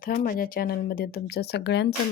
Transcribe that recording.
माझ्या चॅनलमध्ये तुमचं सगळ्यांचं.